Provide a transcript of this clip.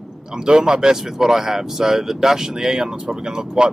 I'm doing my best with what I have. So the Dash and the Eon is probably going to look quite